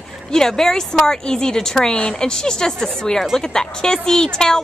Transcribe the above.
You know, very smart, easy to train, and she's just a sweetheart. Look at that kissy tail.